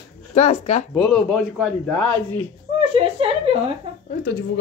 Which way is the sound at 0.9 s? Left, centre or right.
Centre.